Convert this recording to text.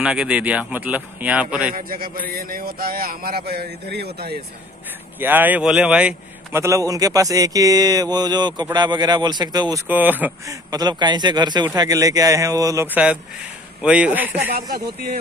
बना के दे दिया। मतलब यहाँ पर हर जगह पर ये नहीं होता है, हमारा इधर ही होता है ये सब। क्या है बोले भाई, मतलब उनके पास एक ही वो जो कपड़ा वगैरह बोल सकते हो उसको मतलब कहीं से घर से उठा के लेके आए हैं वो लोग शायद वही। उसका बाप का धोती है।